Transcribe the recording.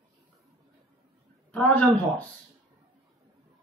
Trojan horse.